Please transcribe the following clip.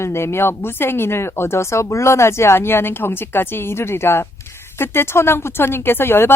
내며 무생인을 얻어서 물러나지 아니하는 경지까지 이르리라. 그때 천왕 부처님께서 열반.